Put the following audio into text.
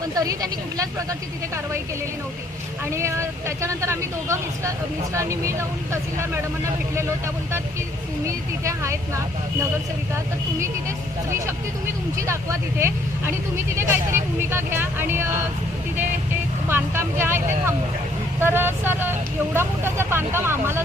पण तरी त्यांनी कुठल्याच प्रकारची तिथे कारवाई केलेली नव्हती. आणि त्याच्यानंतर आम्ही दोघं मिस्टर आणि मी जाऊन तहसीलदार मॅडमांना भेटलेलो. त्या बोलतात की तुम्ही तिथे आहेत ना नगरसेविका, तर तुम्ही तिथे स्त्री शक्ती तुम्ही तुमची दाखवा तिथे आणि तुम्ही तिथे काहीतरी भूमिका घ्या आणि तिथे ते बांधकाम जे आहे ते थांबवा. तर सर, एवढा मोठं जर बांधकाम आम्हाला